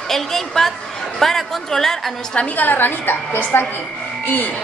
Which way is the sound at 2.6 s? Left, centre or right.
Left.